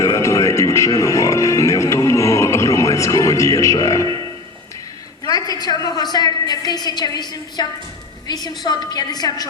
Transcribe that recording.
Літератора і вченого, невтомного громадського діяча. 27 серпня 1856.